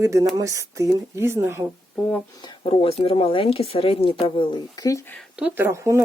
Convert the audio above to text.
Види намистин різного по розміру, маленький, середній та великий. Тут рахунок.